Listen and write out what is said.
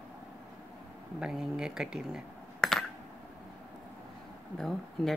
பாருங்க, இங்கே கட்டிடுங்க. இதோ இந்த.